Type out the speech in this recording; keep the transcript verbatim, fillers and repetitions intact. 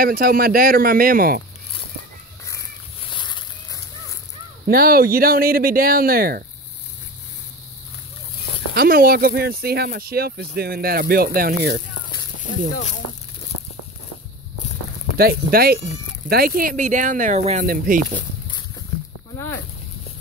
Haven't told my dad or my mama. No, you don't need to be down there. I'm gonna walk up here and see how my shelf is doing that I built down here. Let's go home. They, they, they can't be down there around them people. Why not?